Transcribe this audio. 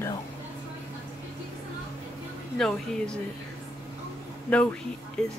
No. No, he isn't. No, he isn't.